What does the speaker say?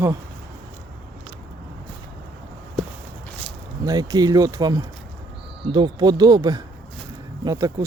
На який льот вам до вподоби, на таку.